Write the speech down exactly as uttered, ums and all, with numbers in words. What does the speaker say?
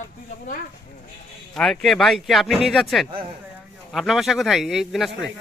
আর কে ভাই, কে আপনি নিয়ে যাচ্ছেন? আপনার বাসা কোথায়? এই দিনাজপুরে?